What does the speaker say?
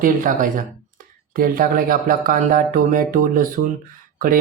तेल टाकायचं. तेल टाकलं की आपला कांदा, टोमॅटो, लसूण.